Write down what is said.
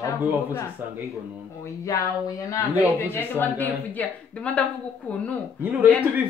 Ahubwo wowe wavuze sangahe ngo numve. Oya, ntabwo ari ibyo. Nyine wavuze Njye ndimo sangahe? ndivugira, ndimo ndavuga ukuntu Nyine urahita.